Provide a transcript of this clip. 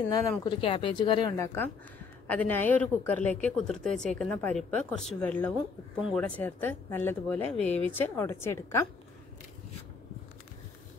ഇന്ന് നമുക്കൊരു ക്യാബേജ് കറി ഉണ്ടാക്കാം. അതിനായി ഒരു കുക്കറിലേക്ക് കുതിർത്ത് വെച്ചേക്കുന്ന പരിപ്പ് കുറച്ച് വെള്ളവും ഉപ്പും കൂടെ ചേർത്ത് നല്ലതുപോലെ വേവിച്ച് ഉടച്ചെടുക്കാം.